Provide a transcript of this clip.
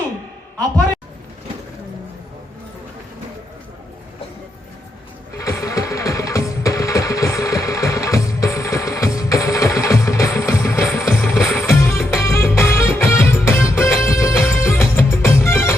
అపరి.